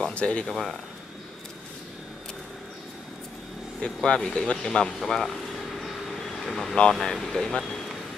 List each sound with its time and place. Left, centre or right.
0.1 s speech: left
0.5 s speech: centre
3.8 s speech: centre
6.4 s speech: centre